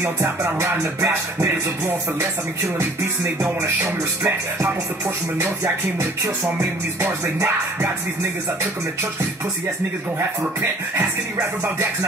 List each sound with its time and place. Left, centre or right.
0.0 s music: right
5.9 s music: right